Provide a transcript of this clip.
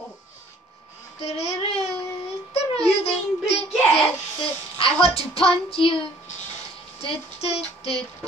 You mean baguette? I want to punch you.